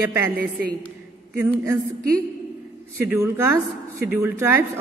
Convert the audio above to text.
है पहले से ही। की schedule caste, schedule tribes.